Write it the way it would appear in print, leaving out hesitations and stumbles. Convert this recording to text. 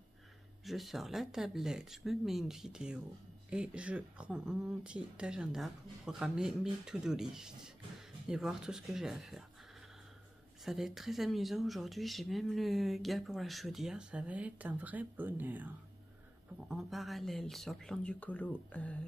Je sors la tablette, je me mets une vidéo et je prends mon petit agenda pour programmer mes to-do list et voir tout ce que j'ai à faire. Ça va être très amusant aujourd'hui, j'ai même le gars pour la chaudière, ça va être un vrai bonheur. Bon, en parallèle, sur le plan du colo,